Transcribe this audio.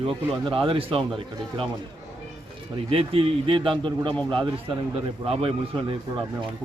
యువకులు అందరూ ఆదరిస్తూ ఉన్నారు ఇక్కడ ఈ గ్రామాన్ని. మరి ఇదే దాంతో కూడా మమ్మల్ని ఆదరిస్తారని కూడా రేపు రాబోయే మున్సిపల్ కూడా మేము అనుకుంటున్నాం.